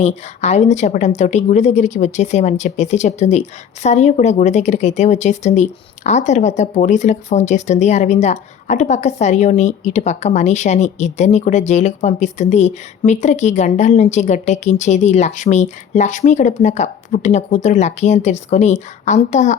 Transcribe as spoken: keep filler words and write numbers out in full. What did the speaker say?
అరవింద్ చెప్పడంతో గుడి దగ్గరికి వచ్చేసేయమని చెప్పేసి చెప్తుంది. సరియు కూడా గుడి దగ్గరికి అయితే వచ్చేస్తుంది. ఆ తర్వాత పోలీసులకు ఫోన్ చేస్తుంది అరవింద. అటుపక్క సరియోని, ఇటుపక్క మనీషాని ఇద్దరిని కూడా జైలుకు పంపిస్తుంది. మిత్రకి గండాల నుంచి గట్టెక్కించేది లక్ష్మి. లక్ష్మి కడుపున పుట్టిన కూతురు లక్కీ అని తెలుసుకొని అంత.